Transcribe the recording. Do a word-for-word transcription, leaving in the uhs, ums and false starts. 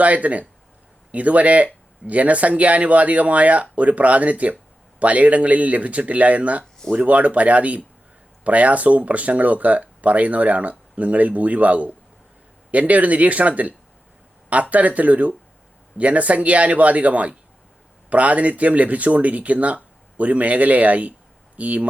സമുദായത്തിന് ഇതുവരെ ജനസംഖ്യാനുപാതികമായ ഒരു പ്രാതിനിധ്യം പലയിടങ്ങളിലും ലഭിച്ചിട്ടില്ല എന്ന ഒരുപാട് പരാതിയും പ്രയാസവും പ്രശ്നങ്ങളുമൊക്കെ പറയുന്നവരാണ് നിങ്ങളിൽ ഭൂരിഭാഗവും. എന്റെ ഒരു നിരീക്ഷണത്തിൽ അത്തരത്തിലൊരു ജനസംഖ്യാനുപാതികമായി പ്രാതിനിധ്യം ലഭിച്ചുകൊണ്ടിരിക്കുന്ന ഒരു മേഖലയായി ഈ.